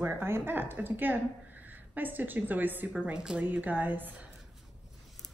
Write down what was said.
Where I am at. And again, my stitching's always super wrinkly, you guys.